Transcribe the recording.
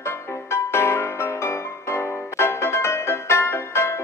(no speech)